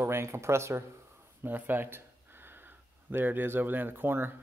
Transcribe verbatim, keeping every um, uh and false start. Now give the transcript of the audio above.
Ran compressor. Matter of fact, there it is over there in the corner.